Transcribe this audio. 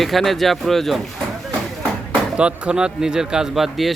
এখানে যা প্রয়োজন তৎক্ষণাৎ নিজের কাজ বাদ দিয়ে।